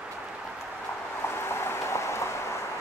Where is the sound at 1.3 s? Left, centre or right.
Left.